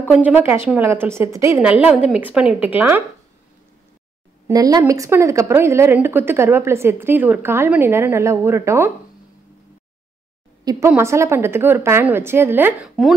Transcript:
கொஞ்சமாக காஷ்மீர் மிளகாத்தூள் சேர்த்துட்டு இது நல்லா வந்து மிக்ஸ் பண்ணி விட்டுக்கலாம். நல்லா மிக்ஸ் பண்ணதுக்கப்புறம் இதில் 2 கொத்து கருவேப்பிலை சேர்த்துட்டு இது ஒரு 1/4 மணி நேரம் நல்லா ஊறட்டும். இப்போ மசாலா பண்ணுறதுக்கு ஒரு பேன் வச்சு அதில் 3